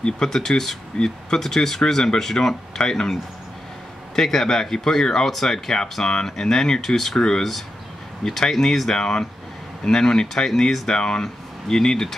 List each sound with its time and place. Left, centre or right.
0.0 s speech: centre
7.2 s speech: centre
8.3 s speech: centre